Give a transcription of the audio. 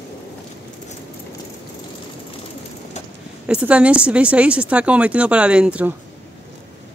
Esto también, si veis ahí, se está como metiendo para adentro.